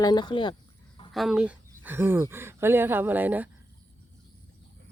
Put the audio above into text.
อะไรนะเขาเรียก ทำดิ เขาเรียกทำอะไรนะ